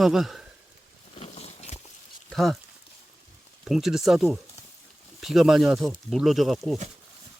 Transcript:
다 봉지를 싸도 비가 많이 와서 물러져 갖고.